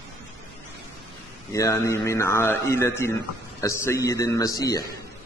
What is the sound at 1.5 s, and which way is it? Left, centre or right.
A man's voice, centre.